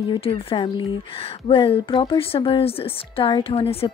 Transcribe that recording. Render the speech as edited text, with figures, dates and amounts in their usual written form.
YouTube family. Well, proper summers start होने से।